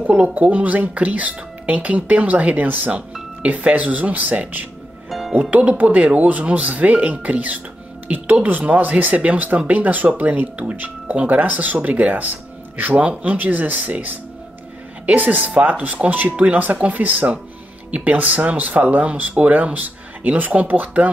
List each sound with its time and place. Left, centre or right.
0.0 s speech: right
17.0 s speech: right